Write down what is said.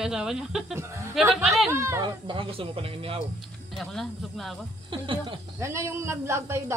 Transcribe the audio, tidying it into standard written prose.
Asawa niya. Meron pa rin! Baka gusto mo pa ng inihaw. Ayoko na, busog na ako. Yan na yung nag-vlog tayo.